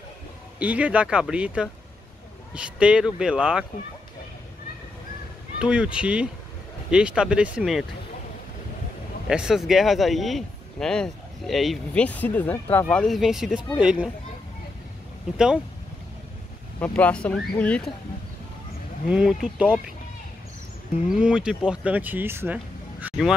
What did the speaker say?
Ilha da Cabrita, Esteiro Belaco, Tuiuti e Estabelecimento. Essas guerras aí, né, vencidas, né, travadas e vencidas por ele, né? Então, uma praça muito bonita, muito top, muito importante isso, né? E uma